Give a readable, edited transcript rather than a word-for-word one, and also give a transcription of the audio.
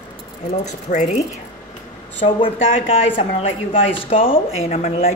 It looks pretty. So with that, guys, I'm going to let you guys go, and I'm going to let